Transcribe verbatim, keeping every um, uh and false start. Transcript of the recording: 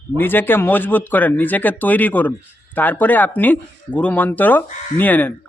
নিজেকে মজবুত করেন, নিজেকে তৈরি করুন, তারপরে আপনি গুরুমন্ত্র নিয়ে নেন।